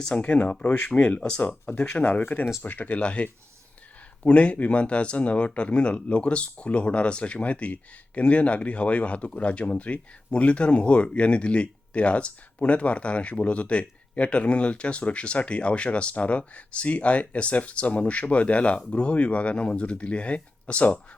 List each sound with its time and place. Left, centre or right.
0.0 s speech: left
0.9 s speech: left
2.2 s speech: left